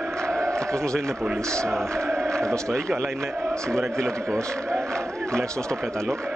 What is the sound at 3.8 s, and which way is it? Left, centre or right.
Speech, right.